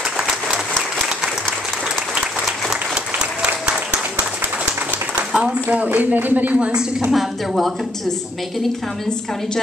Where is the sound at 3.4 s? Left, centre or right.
Right.